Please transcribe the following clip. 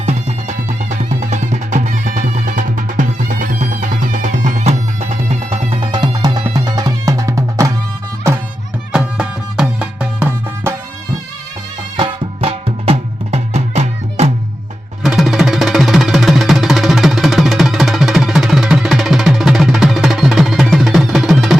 (no speech)